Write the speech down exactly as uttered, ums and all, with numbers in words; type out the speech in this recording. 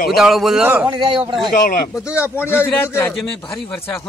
ઉતાવળો બોલો। गुजरात राज्य में भारी वर्षा।